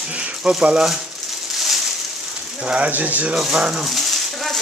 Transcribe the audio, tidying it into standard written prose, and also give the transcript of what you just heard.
Hoppala. Trage celofanul.